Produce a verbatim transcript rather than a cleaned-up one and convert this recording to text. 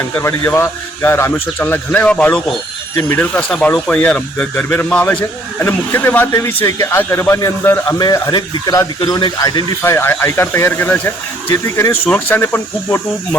શંકરવાડી જેવા, રામેશ્વર ચાલના ઘણા એવા બાળકો, જે મિડલ ક્લાસના બાળકો અહીંયા રમ- ગ- ગરબે રમવા આવે છે. અને મુખ્યત્વે વાત એવી છે કે આ ગરબાની અંદર અમે હરેક દીકરા દીકરીઓને એક identify I card તૈયાર કરેલા છે, જેથી કરીને સુરક્ષાને પણ ખૂબ મોટું.